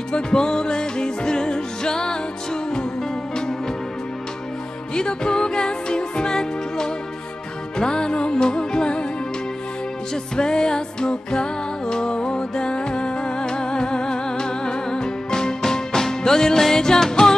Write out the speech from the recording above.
Tvoj pogled izdržat ću i dok ugasim svetlo kao dlanom o dlan, bit će sve jasno kao dan. Dodir leđa.